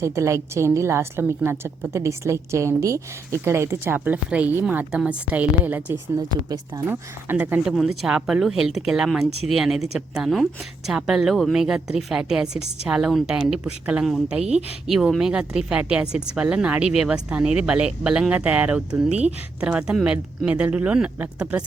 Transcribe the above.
అయితే లైక్ చేయండి, లాస్ట్లో మీకు నచ్చకపోతే డిస్లైక్ చేయండి. ఇక్కడైతే చేపల ఫ్రై మా అత్తమ్మ స్టైల్లో ఎలా చేసిందో చూపిస్తాను. అంతకంటే ముందు చేపలు హెల్త్కి ఎలా మంచిది అనేది చెప్తాను. చేపలలో omega 3 fatty acids చాలా ఉంటాయండి, పుష్కలంగా ఉంటాయి. ఈ omega 3 fatty acids వల్ల నాడీ వ్యవస్థ అనేది బలంగా తయారవుతుంది. తర్వాత మెదడులో రక్త